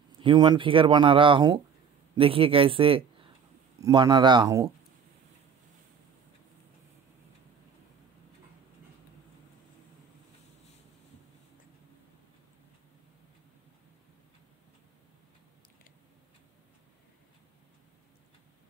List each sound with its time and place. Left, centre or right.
0.2 s speech: centre